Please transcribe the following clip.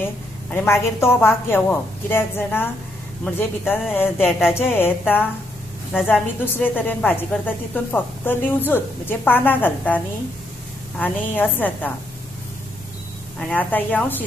आनी मागीर तो भाग घेवप, कित्याक जाणा म्हणजे भितर देठाचें हें येता. नाजाल्यार आमी दुसरे तरेन भाजी करता तितून फक्त लिवजूच म्हणजे पानां घालता न्ही, आनी अशें जाता. आनी आतां ही हांव.